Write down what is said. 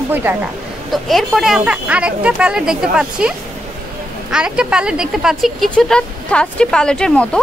টাকা। তো এরপরে আমরা আরেকটা প্যালেট দেখতে পাচ্ছি, কিছুটা থার্স্টি প্যালেটের মতো।